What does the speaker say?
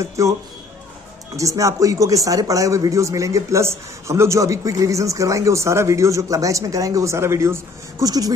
सकते हो, जिसमें आपको इको के सारे पढ़ाए हुए वीडियोस मिलेंगे। प्लस हम लोग जो अभी क्विक रिवीजन्स करवाएंगे वो सारा वीडियो, जो बैच में कराएंगे वो सारा वीडियोस, कुछ कुछ।